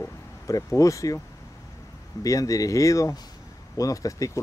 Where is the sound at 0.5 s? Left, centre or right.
Left.